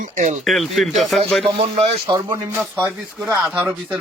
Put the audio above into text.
L, L, তিনটা size। সমন্বয়ে সর্বনিম্ন 6 পিস করে 18 পিসের।